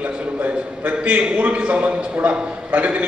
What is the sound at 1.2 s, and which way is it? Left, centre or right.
A man's voice, right.